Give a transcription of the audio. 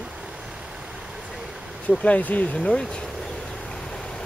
Zo klein zie je ze nooit.